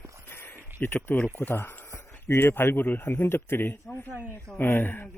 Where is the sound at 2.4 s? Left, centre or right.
Left.